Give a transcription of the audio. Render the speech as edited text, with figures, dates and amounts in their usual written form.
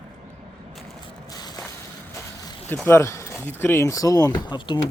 Тепер відкриємо салон автомобіля.